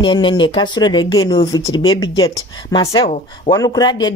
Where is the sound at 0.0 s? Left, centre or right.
Left.